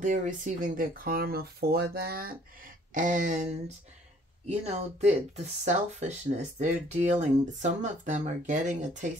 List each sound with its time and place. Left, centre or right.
0.0 s speech: right